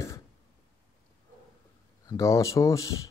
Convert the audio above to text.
En daar is ons.